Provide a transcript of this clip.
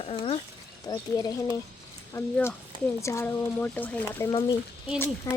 હા, તો અત્યારે હે ને આમ જો કે ઝાડવો મોટો હે ને આપણે મમ્મી. એની.